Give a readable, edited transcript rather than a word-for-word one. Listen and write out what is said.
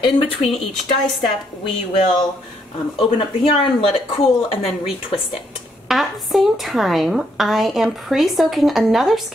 In between each dye step, we will open up the yarn, let it cool, and then retwist it. At the same time, I am pre-soaking another